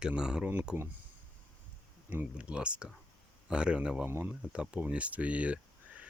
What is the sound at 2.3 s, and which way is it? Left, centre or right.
Speech, centre.